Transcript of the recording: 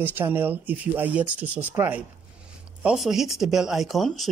This channel if you are yet to subscribe. Also hit the bell icon so